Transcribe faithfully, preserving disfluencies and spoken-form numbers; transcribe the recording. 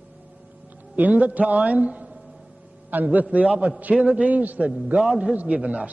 In the time and with the opportunities that God has given us.